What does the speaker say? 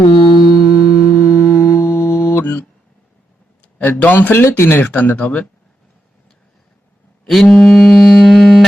দম ফেললে তিন আলিফ টান দিতে হবে। ইন্না।